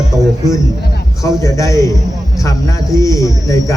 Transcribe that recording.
โตขึ้น เขาจะได้ทำหน้าที่ในการ